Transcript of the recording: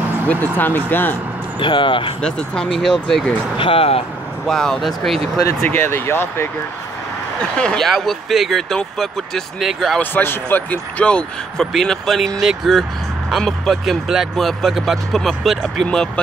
With the Tommy gun. That's the Tommy Hilfiger. Ha. Wow, that's crazy. Put it together, y'all figure. Y'all would figure, don't fuck with this nigger. I will slice your fucking throat for being a funny nigger. I'm a fucking black motherfucker about to put my foot up your motherfucking.